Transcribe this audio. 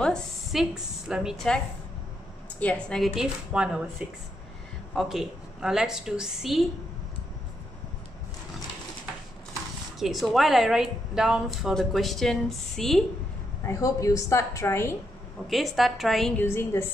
6. Let me check. Yes, negative 1 over 6. Okay, now let's do C. Okay, so while I write down for the question C, I hope you start trying. Okay, start trying using the